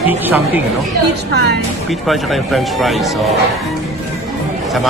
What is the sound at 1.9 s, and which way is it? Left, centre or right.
Speech, centre.